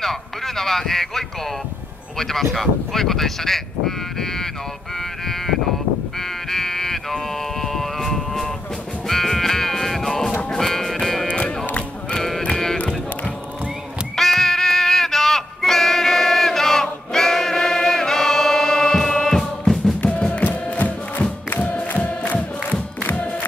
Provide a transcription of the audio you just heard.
ブルーノは、ゴイコ覚えてますか？ゴイコと一緒でブルーノブルーノブルーノブルーノブルーノブルーノブルーノブルーノブルーノ。